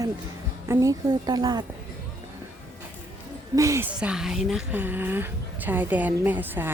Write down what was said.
อันนี้คือตลาด แม่สายนะคะ ชายแดนแม่สาย